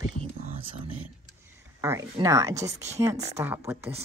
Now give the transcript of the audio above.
paint loss on it. All right, now I just can't stop with this.